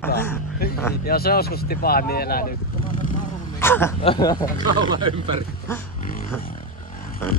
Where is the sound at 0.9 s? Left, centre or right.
Left.